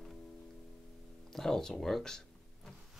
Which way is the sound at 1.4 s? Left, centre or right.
Centre.